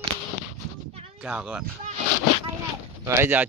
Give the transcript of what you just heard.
Cao các bạn. Bây giờ.